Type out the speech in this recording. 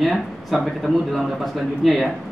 Sampai ketemu dalam rapat selanjutnya ya.